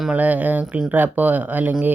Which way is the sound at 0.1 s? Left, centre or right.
Right.